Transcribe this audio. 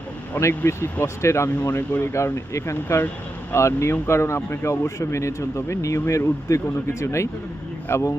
অনেক বেশি কষ্টের আমি মনে করি, কারণ এখানকার নিয়মকানুন আপনাকে অবশ্যই মেনে চলতে হবে। নিয়মের ঊর্ধ্বে কোনো কিছু নেই এবং।